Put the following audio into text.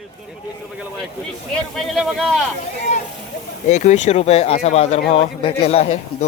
2100 रुपये असा बाजारभाव भेटलेला आहे.